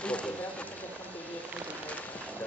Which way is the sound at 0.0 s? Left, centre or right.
Left.